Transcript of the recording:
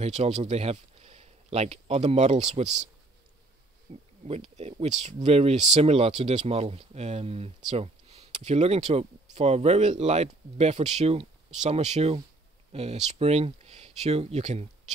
Page also, they have like other models which very similar to this model. So if you're looking for a very light barefoot shoe, summer shoe, spring shoe, you can.